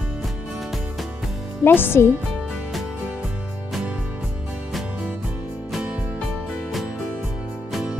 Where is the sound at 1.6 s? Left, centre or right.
Left.